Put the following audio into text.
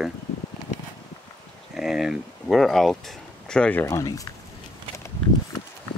And we're out treasure hunting.